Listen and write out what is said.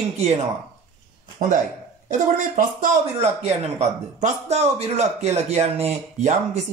කියනවා. හොඳයි. එතකොට මේ ප්‍රස්තාව පිරුළක් කියන්නේ මොකද්ද? ප්‍රස්තාව පිරුළක් කියලා කියන්නේ යම්කිසි